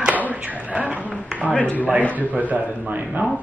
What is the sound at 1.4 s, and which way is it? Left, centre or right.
Speech, left.